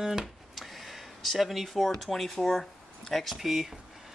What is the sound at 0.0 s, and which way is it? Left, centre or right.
Speech, centre.